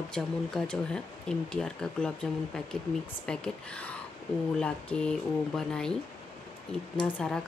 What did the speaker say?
जामुन का जो है MTR का gulab jamun packet, mix packet, वो लाके वो बनाई। इतना सारा।